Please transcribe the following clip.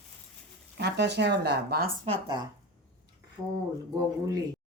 কাঁটা শ্যাওলা, বাঁশপাতা, ফুল, গোগুলি।